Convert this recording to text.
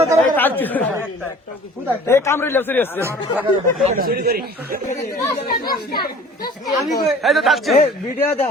এই কামড়ে সিরিয়াস। এই তো তাচ্ছি। ভিডিও।